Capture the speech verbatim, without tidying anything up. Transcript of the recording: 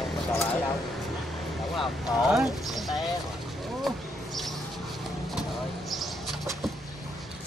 Đúng không? Ổ. Té. Rồi.